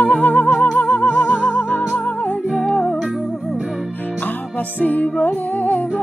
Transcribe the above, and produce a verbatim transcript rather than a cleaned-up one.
Abasibole.